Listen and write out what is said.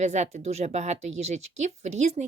В'язати дуже багато їжачків в різних.